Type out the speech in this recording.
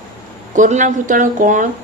Corona ଭୂତାଣୁ କ'ଣ?